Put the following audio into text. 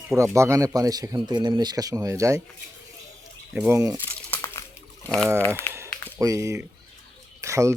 পুরো বাগানে পানি সেখান থেকে নেমে নিষ্কাশন হয়ে যায় এবং ওই খাল।